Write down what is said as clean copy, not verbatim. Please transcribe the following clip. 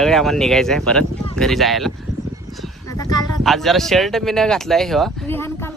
सगळे आम्हाला निघायचं आहे परत घरी जायला. आता काल रात्री आज जरा शर्ट मी नाही घातलाय हो. विहान काल.